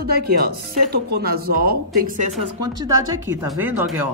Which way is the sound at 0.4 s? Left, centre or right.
Right.